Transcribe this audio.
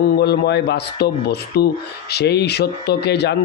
মঙ্গলময় বাস্তব বস্তু, সেই সত্যকে জানতে।